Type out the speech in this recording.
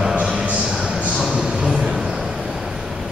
Saturday, Sunday,